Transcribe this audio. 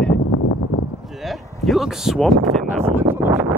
Yeah. You look swamped in that one.